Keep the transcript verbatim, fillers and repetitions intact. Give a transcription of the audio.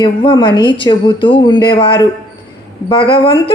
ఇవ్వమని చెబుతూ ఉండేవారు. భగవంతుడు.